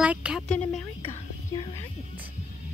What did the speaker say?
Like Captain America. You're right.